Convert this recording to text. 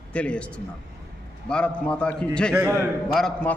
తెలియజేస్తున్నాను. భారత్ మాతాకి జై. భారత్ మాతా.